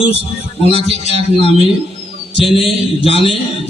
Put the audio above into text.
ওনাকে এক নামে চেনে, জানে।